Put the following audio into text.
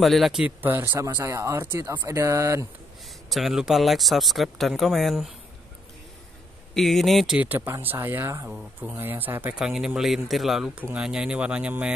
Kembali lagi bersama saya Orchid of Eden. Jangan lupa like, subscribe, dan komen. Ini di depan saya, bunga yang saya pegang ini melintir, lalu bunganya ini warnanya merah.